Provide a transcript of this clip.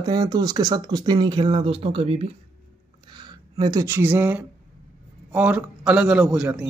हैं तो उसके साथ कुश्ती नहीं खेलना दोस्तों कभी भी, नहीं तो चीज़ें और अलग अलग हो जाती हैं।